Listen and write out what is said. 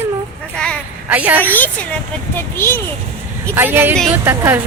Какая А я, стоите на подтопине и а я йду та кажу.